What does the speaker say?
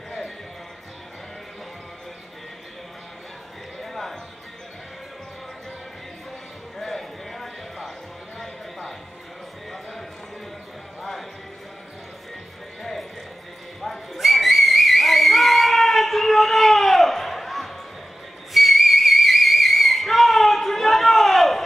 Ok. Vieni avanti. Ok, vieni avanti al passo, vieni avanti al passo. Vai. Ok. Vai, vai. Vai! Go, Giuliano! Go, Giuliano!